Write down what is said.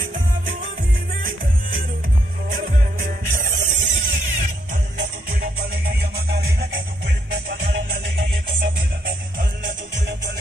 (no speech)